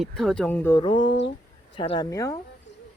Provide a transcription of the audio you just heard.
정도로 자라며.